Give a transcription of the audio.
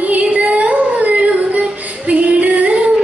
ഇതളുകൾ വിടരും.